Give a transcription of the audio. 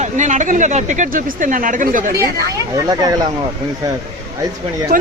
నేను అడగను కదా, టికెట్ చూపిస్తే నేను అడగను కదండి. அதெல்லாம் கேட்கலாமா? கொஞ்சம் ஐஸ் பண்ணி.